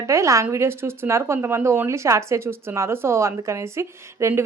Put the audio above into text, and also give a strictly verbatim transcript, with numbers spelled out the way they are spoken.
Long videos చూస్తున్నారు, కొంతమంది only షార్ట్సే చూస్తున్నారు. సో అందుకనేసి రెండు.